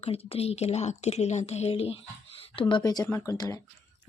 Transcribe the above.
ನೋಡ್ಕೊಂಡಿದ್ದರೆ ಹೀಗೆಲ್ಲ ಆಗ್ತಿರ್ಲಿಲ್ಲ ಅಂತ ಹೇಳಿ ತುಂಬ ಬೇಜಾರು ಮಾಡ್ಕೊತಾಳೆ.